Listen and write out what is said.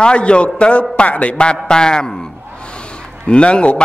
ហើយយកទៅបដិបត្តិតាមនិងឧ